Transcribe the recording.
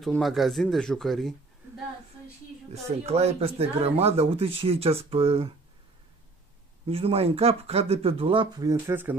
Un magazin de jucării. Da, sunt și jucării Sunt claie peste grămadă. Uite ce e aici pe... Nici nu mai încap, cade pe dulap. Bineînțeles că